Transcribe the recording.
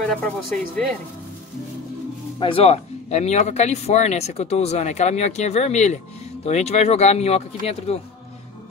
Vai dar pra vocês verem. Mas ó, é a minhoca Califórnia essa que eu tô usando, é aquela minhoquinha vermelha. Então a gente vai jogar a minhoca aqui dentro do